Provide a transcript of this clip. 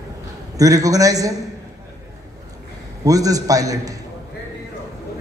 Do you recognize him? Who is this pilot?